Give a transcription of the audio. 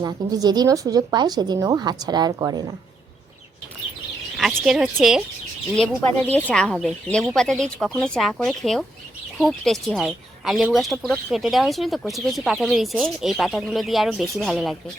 না, কিন্তু যেদিন ও সুযোগ পায় সেদিন ও হাতছাড়া আর করে না। আজকের হচ্ছে লেবু পাতা দিয়ে চা হবে। লেবু পাতা দিয়ে কখনো চা করে খেয়েও খুব টেস্টি হয়। আর লেবু গাছটা পুরো কেটে দেওয়া হয়েছিল তো, কচি কচি পাতা বেরিয়েছে, এই পাতাগুলো দিয়ে আরও বেশি ভালো লাগবে।